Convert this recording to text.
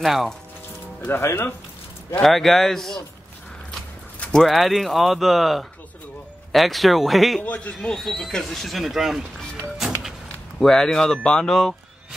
Now. Is that high enough? Yeah. All right, guys. We're adding all the extra weight. You know what? Just move, fool, because this is going to drown me. We're adding all the Bondo.